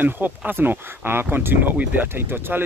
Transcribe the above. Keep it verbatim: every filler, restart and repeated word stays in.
And hope Arsenal uh, continue with their title challenge.